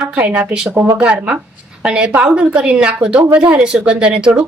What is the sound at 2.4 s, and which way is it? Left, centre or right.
Speech, centre.